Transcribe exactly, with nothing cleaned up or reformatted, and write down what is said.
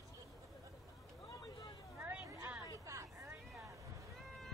Her and um, her and um.